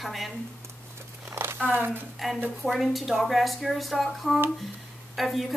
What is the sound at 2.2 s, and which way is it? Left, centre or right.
A woman's voice, centre.